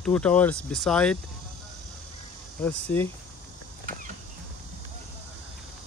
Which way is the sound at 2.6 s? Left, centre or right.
Centre.